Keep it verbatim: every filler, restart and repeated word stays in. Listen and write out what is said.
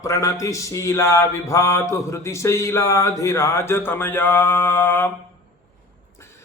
ప్రణతిశీలా విభాతు హృది శైలాధిరాజతనయా.